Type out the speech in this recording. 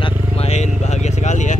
Anak main bahagia sekali ya.